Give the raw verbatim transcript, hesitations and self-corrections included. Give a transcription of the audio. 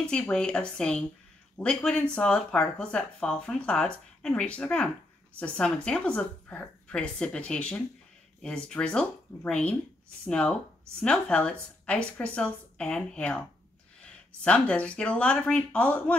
Way of saying liquid and solid particles that fall from clouds and reach the ground. So some examples of precipitation is drizzle, rain, snow, snow pellets, ice crystals, and hail. Some deserts get a lot of rain all at once.